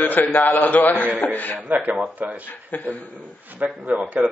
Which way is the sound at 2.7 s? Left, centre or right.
Left.